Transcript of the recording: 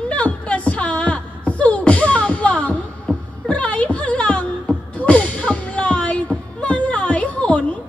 นำประชาสู่ความหวัง ไร้พลังถูกทำลายมาหลายหน